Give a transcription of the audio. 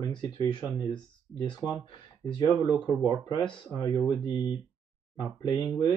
Situation is this one, is you have a local WordPress, you already are playing with.